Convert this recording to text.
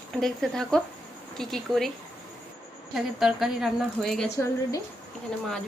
দেখতে থাকো কি কি করি। শাকের তরকারি রান্না হয়ে গেছে অলরেডি। এখানে মাছ।